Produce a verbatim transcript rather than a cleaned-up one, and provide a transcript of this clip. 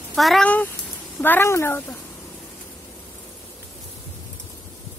Barang, barang na to.